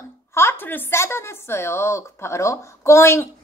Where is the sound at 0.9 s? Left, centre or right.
Left.